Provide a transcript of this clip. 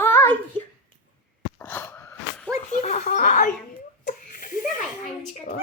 Ай! От і все. Ну давай, Анечка.